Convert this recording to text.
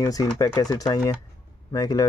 New seal pack cassettes आई हैं। मैं।